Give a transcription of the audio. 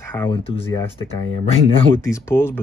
How enthusiastic I am right now with these pulls, but